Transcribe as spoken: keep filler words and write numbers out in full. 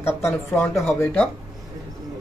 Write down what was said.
কাপ্তানের ফ্রন্টে হবে এটা।